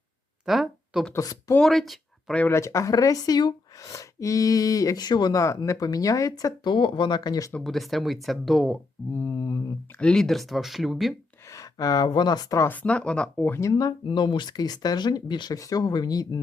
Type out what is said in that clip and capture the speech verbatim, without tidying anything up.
Та? Тобто спорить, проявлять агресію. І якщо вона не поміняється, то вона, звісно, буде стремитися до м, лідерства в шлюбі. Е, Вона страстна, вона огненна, но мужський стержень більше всього ви в ній.